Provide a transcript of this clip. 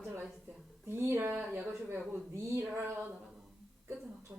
완전 라이스트야. 니라 야가쇼베하고 니라 나라 끝에 나.